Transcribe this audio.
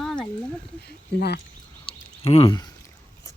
നല്ല. എന്നാ. ഉം.